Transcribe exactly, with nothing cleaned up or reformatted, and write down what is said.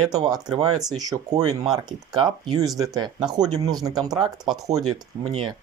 Этого открывается еще CoinMarketCap U S D T. Находим нужный контракт, подходит мне.